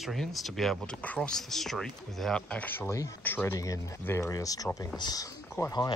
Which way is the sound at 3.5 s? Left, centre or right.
Left.